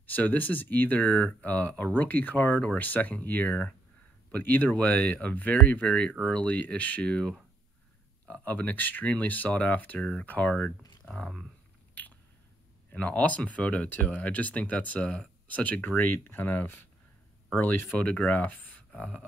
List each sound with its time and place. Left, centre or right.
0.0 s speech: left
9.9 s speech: centre
10.2 s speech: left
11.1 s speech: centre
13.0 s speech: left
17.9 s speech: left